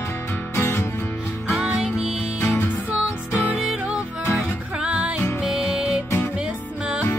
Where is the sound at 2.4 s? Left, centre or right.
Left.